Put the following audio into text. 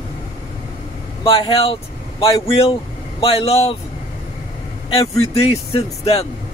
My health, my will, my love, every day since then.